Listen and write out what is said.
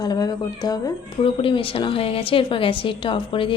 ভালোভাবে করতে হবে। পুরোপুরি মেশানো হয়ে গেছে। এরপর গ্যাসের হিটটা অফ করে দিয়ে।